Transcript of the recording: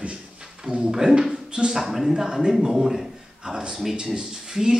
Buben zusammen in der Anemone. Aber das Mädchen ist viel